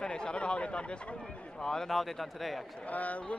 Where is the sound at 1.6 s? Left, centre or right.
Centre.